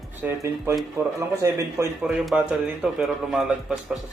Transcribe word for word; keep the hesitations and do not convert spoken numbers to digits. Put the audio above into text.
seven point four. Alam ko seven point four yung battery nito pero lumalagpas pa sa